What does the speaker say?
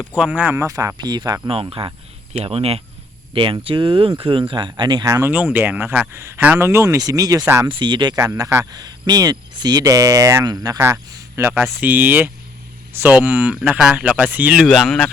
ความงามมาฝากพี่ฝากน้องค่ะ เพียเบิ่งแหน่ แดงจึ่งขึ่งค่ะ อันนี้หางนกยูงแดงนะคะ หางนกยูงนี่สิมีอยู่สามสีด้วยกันนะคะ มีสีแดงนะคะ แล้วก็สีส้มนะคะ แล้วก็สีเหลืองนะคะ